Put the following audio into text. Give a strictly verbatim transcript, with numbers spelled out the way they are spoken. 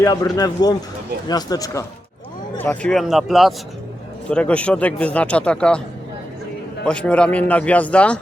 Ja brnę w głąb miasteczka. Trafiłem na plac, którego środek wyznacza taka ośmioramienna gwiazda.